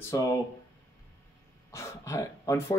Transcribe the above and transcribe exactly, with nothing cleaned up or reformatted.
So, I, unfortunately,